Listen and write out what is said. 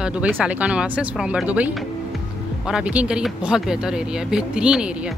Dubai Silicon Oasis from Bur Dubai, और आप यकीन करिए बहुत बेहतर एरिया है, बेहतरीन एरिया है।